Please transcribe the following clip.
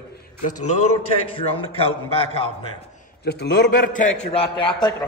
Just a little texture on the coat and back off now. Just a little bit of texture right there. I think it'll